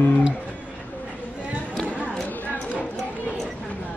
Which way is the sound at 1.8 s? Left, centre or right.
Left.